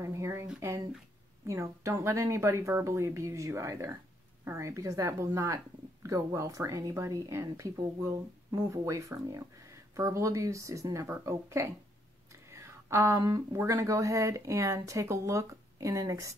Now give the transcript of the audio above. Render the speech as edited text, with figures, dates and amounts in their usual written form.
I'm hearing. And, you know, don't let anybody verbally abuse you either. All right, because that will not go well for anybody and people will move away from you. Verbal abuse is never okay. We're going to go ahead and take a look in an